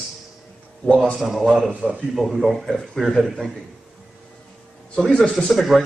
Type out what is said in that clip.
Lost on a lot of people who don't have clear-headed thinking. So these are specific rights.